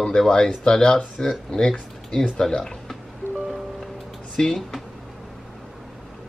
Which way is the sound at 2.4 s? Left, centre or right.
Centre.